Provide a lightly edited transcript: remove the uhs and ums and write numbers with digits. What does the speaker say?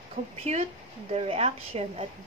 Compute the reaction at